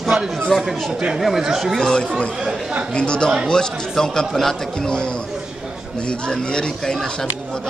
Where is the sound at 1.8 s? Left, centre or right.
Centre.